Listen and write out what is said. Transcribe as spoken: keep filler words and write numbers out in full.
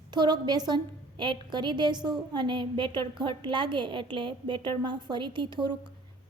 થોડોક બેસન એડ કરી દઈશું અને બેટર ઘટ લાગે એટલે બેટરમાં ફરીથી થોડુંક.